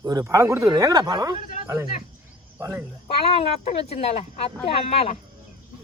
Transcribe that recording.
ஒரு பழம் கொடுத்துக்கிறேன். எங்கடா பழம்? பழம் இல்லை, பழம் இல்லை. பழம் அவங்க அத்தை வச்சிருந்தால, அத்தை அம்மால.